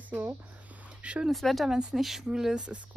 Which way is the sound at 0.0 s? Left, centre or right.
Centre.